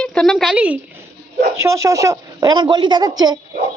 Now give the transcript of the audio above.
তোর নাম Kali? Show show show, ওই আমার গল্লি দেখাচ্ছে।